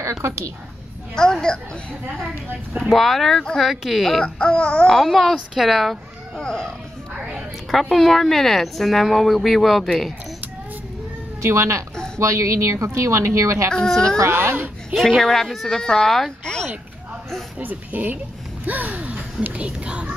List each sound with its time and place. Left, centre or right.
0.0 s a woman's voice: right
1.1 s speech: centre
2.8 s speech: centre
4.4 s speech: left
5.1 s speech: centre
6.3 s speech: centre
7.7 s speech: centre
11.4 s speech: right
13.7 s speech: centre
14.3 s speech: right
15.0 s speech: centre
17.6 s speech: right
18.7 s gasp: right
19.5 s speech: right